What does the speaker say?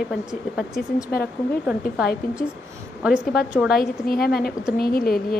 25 inch में रखूँगी, 25 inches. और इसके बाद चौड़ाई जितनी है मैंने उतनी ही ले ली है।